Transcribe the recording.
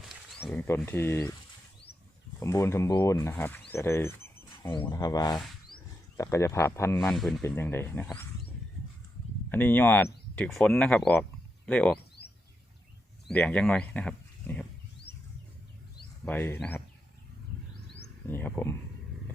เบื้องต้นที่ สมบูรณ์สมบูรณ์นะครับ จะได้ หูนะครับว่า ศักยภาพพันธุ์มันเพิ่นเป็นยังไงนะครับ อันนี้ยอดถึกฝนนะครับ ออกเลยออก แดงจังหน่อยนะครับ นี่ครับ ใบนะครับ นี่ครับผม